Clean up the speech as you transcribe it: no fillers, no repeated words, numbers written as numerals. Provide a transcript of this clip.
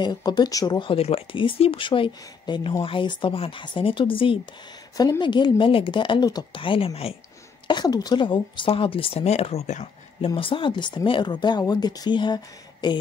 يقبضش روحه دلوقتي، يسيبه شوية، لأن هو عايز طبعا حسناته تزيد. فلما جه الملك ده قال له طب تعالى معايا. اخده وطلعوا صعد للسماء الرابعة. لما صعد للسماء الرابعة وجد فيها.